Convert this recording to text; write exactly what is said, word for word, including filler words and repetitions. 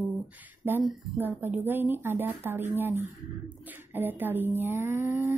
Dan nggak lupa juga ini ada talinya nih, ada talinya.